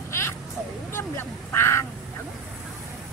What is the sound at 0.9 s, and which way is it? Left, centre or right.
Speech, left.